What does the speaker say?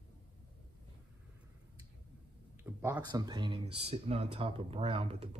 The box I'm painting is sitting on top of brown, but the